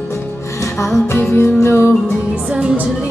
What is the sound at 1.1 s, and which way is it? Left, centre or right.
Music, left.